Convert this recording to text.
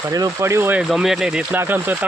ભરેલું પડ્યું હોય, ગમે એટલે રેત નાખે ને તો.